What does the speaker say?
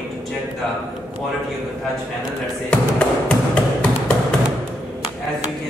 To check the quality of the touch panel. Let's say, as you can